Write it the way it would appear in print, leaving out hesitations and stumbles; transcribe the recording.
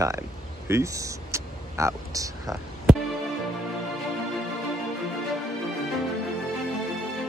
Time. Peace out.